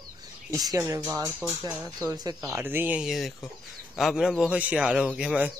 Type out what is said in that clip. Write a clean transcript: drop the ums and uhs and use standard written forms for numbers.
इसके हमने बाल को जो है ना थोड़े से काट दिए हैं, ये देखो अब ना बहुत होशियार हो गया। मैं।